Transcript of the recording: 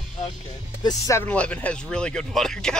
Okay. This 7-Eleven has really good water, guys.